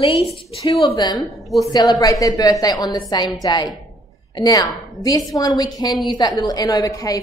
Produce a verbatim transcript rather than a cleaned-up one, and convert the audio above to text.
Least two of them will celebrate their birthday on the same day. Now, this one we can use that little n over k.